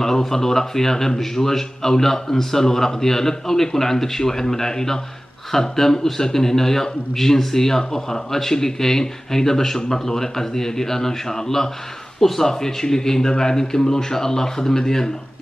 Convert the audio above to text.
معروفة الأوراق فيها غير بالجواج، او لا انسى الأوراق ديالك، او لا يكون عندك شي واحد من العائلة خدام وساكن هنايا بجنسيه أخرى. هادشي اللي كاين. هيدا باش شبرت الوريقات ديالي أنا ان شاء الله وصافي. هادشي اللي كاين. دابا غادي نكملوا ان شاء الله الخدمة ديالنا.